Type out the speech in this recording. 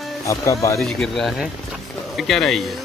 आपका बारिश गिर रहा है, क्या रहा है ये?